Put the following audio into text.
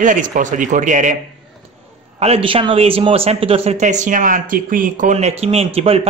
E la risposta di Corriere. Al 19esimo sempre Tor Tre Teste in avanti qui con Chimenti, poi il